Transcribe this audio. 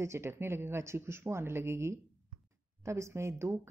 चटकने लगेगा, अच्छी खुशबू आने लगेगी, तब इसमें 2